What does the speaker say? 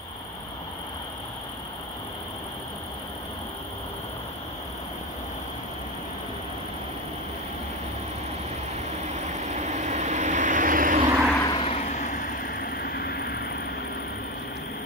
(no speech)